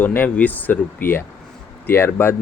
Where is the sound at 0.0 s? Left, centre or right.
Left.